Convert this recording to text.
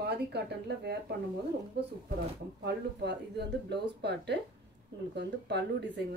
காதி காட்டனில் வேர் பண்ணும்போது ரொம்ப சூப்பராக இருக்கும். பல்லு இது வந்து ப்ளவுஸ் பார்ட்டு உங்களுக்கு வந்து பல்லு டிசைன்.